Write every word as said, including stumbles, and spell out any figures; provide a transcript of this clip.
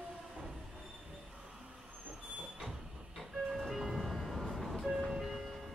(no speech)